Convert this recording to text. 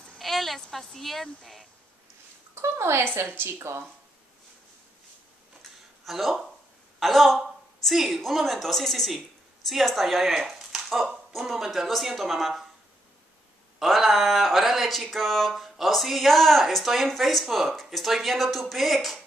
Él es paciente. ¿Cómo es el chico? ¿Aló? ¿Aló? Sí, un momento, sí. Sí, ya está, ya. Oh, un momento, lo siento, mamá. Hola, órale, chico. Oh, sí, ya, estoy en Facebook. Estoy viendo tu pic.